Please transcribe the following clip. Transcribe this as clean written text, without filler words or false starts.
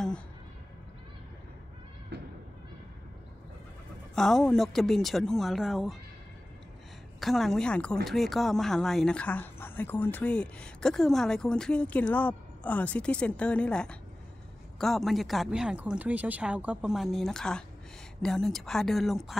เอานกจะบินชนหัวเรา ข้างหลังวิหารโคเวนทรีก็มหาลัยนะคะ มหาลัยโคเวนทรีก็คือมหาลัยโคเวนทรีก็กินรอบ city centre นี่แหละ ก็บรรยากาศวิหารโคเวนทรีเช้าๆก็ประมาณนี้นะคะ เดี๋ยวหนึ่งจะพาเดินลงไป